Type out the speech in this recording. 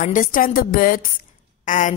Understand the bits and